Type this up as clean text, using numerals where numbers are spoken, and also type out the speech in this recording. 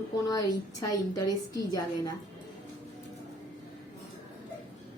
কোনো আর ইচ্ছা, ইন্টারেস্টই জাগে না।